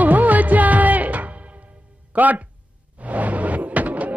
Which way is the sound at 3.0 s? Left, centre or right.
Right.